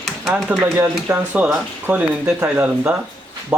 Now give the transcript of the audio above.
Enter'la geldikten sonra kolinin detaylarında.